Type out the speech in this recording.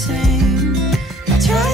Same. I try.